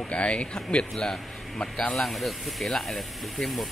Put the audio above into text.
Cái khác biệt là mặt ca lăng đã được thiết kế lại là được thêm một.